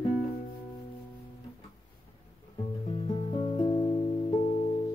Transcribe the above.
(no speech)